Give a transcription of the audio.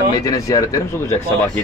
Medine ziyaretlerimiz olacak sabah.